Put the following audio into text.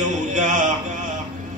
وداع.